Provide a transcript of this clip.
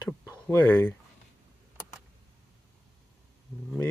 To play.